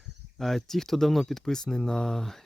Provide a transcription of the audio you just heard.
Ті, хто давно підписаний на